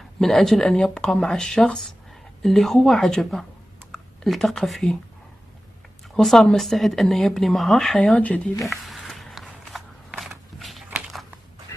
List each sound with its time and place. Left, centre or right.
0.2 s speech: centre
6.1 s speech: centre
8.0 s speech: centre
8.6 s a sound: centre